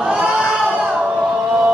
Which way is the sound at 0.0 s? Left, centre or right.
Centre.